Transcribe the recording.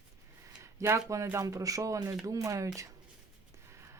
Як вони там, про що вони думають.